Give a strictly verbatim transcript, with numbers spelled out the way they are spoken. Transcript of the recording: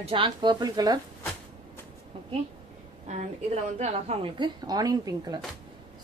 Dark purple colour. Okay, and இதில் வந்து அழகாக உங்களுக்கு onion pink colour.